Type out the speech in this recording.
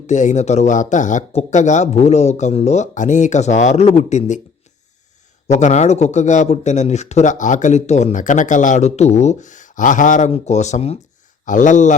అయిన తరువాత కుక్కగా భూలోకంలో అనేకసార్లు పుట్టింది. ఒకనాడు కుక్కగా పుట్టిన నిష్ఠుర ఆకలితో నకనకలాడుతూ ఆహారం కోసం అల్లల్లా.